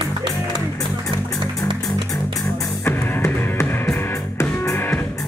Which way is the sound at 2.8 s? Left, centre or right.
Left.